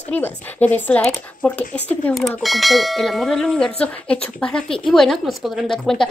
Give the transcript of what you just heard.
Suscribas, le des like, porque este video lo hago con todo el amor del universo hecho para ti. Y bueno, como se podrán dar cuenta,